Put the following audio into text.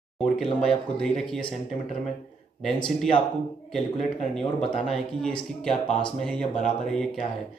Core की लंबाई आपको दे रखी है सेंटीमीटर में, डेंसिटी आपको कैलकुलेट करनी है और बताना है कि ये इसकी क्या पास में है या बराबर है, ये क्या है।